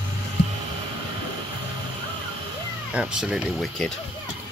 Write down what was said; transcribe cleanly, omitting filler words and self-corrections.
Absolutely wicked.